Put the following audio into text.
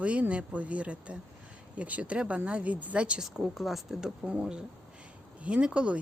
Ви не повірите. Якщо треба, навіть зачіску укласти допоможе. Гінекологія.